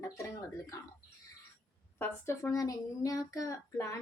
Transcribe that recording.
മണ്ടത്തരങ്ങൾ അതിൽ കാണും. First of all ഞാൻ എന്നൊക്കെ പ്ലാൻ.